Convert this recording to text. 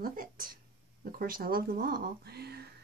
Love it. Of course, I love them all.